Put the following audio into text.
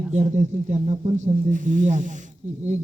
विद्यार्थी असतील त्यांना पण संदेश देऊया की एक.